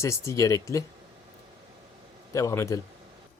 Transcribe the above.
SSD gerekli. Devam edelim.